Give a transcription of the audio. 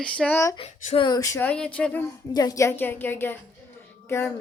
Arkadaşlar, şöyle ışığa geçelim. Gel gel gel gel gel. Gel.